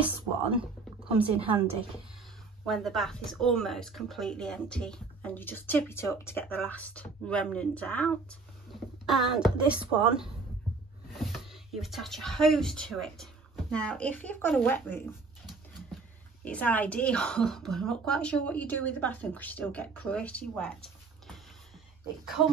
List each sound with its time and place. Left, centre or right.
0.0 s a sound: right
1.4 s a woman's voice: right
2.6 s speech: centre
16.4 s speech: centre